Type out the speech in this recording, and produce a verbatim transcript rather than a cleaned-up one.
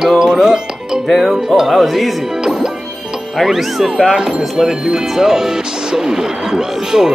Going up, down. Oh, that was easy. I can just sit back and just let it do itself. Soda Crush. Soda.